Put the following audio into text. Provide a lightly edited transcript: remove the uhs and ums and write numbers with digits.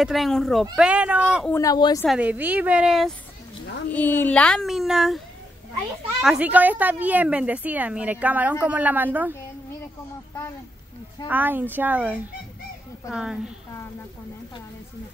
Traen un ropero, una bolsa de víveres y lámina. Así que hoy está bien bendecida. Mire, Camarón cómo la mandó. Mire cómo está hinchado. Ah, hinchado. Ah. Con él para ver si me